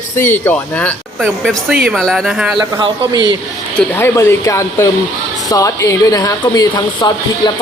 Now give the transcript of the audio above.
ซี่ก่อนนะฮะ เติมเป๊ปซี่มาแล้วนะฮะ แล้วก็เขาก็มีจุดให้บริการเติมซอสเองด้วยนะฮะ ก็มีทั้งซอสพริกแล้วก็